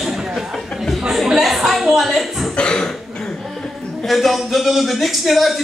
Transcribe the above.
Bless my wallet. En dan willen we niks meer uit die